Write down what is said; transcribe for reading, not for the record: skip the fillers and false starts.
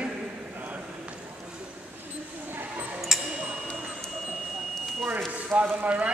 Score is 5 on my right.